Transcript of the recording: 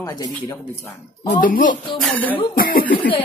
Nggak jadi, jadi aku beli celana. Modem lu. Gitu, modem lu juga.